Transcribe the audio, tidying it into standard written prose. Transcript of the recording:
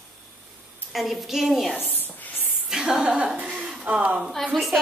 And Evgenia's.